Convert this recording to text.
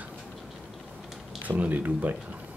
Sometimes they do bite.